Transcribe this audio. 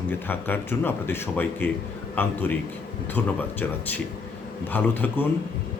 সঙ্গে থাকার জন্য আপনাদের সবাইকে আন্তরিক ধন্যবাদ জানাচ্ছি। ভালো থাকুন।